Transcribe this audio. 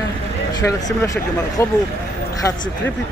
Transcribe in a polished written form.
שימו לב שגם הרחוב הוא חד סטרי.